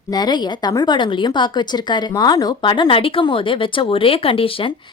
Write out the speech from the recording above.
நிறைய தமிழ் படங்களையும் பார்க்க வச்சிருக்காரு. மானு படம் நடிக்கும் போதே வச்ச ஒரே கண்டிஷன்,